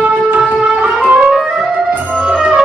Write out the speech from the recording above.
(no speech)